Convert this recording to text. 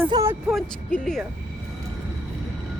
Salak ponçik gülüyor.